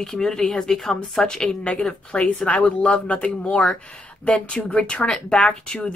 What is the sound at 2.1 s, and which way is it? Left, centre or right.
Speech, left.